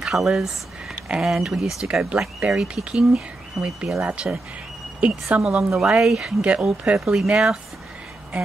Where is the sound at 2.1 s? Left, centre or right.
Right.